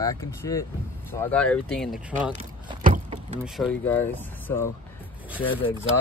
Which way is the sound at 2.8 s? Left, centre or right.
Right.